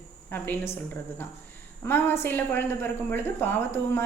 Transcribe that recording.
அப்படின்னு சொல்கிறது தான். அமாவாசையில் குழந்தை பிறக்கும் பொழுது பாவத்துவமாக.